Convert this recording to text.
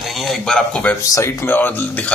नहीं है। एक बार आपको वेबसाइट में और दिखा।